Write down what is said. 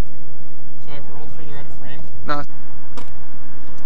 So I've rolled further out of frame? No.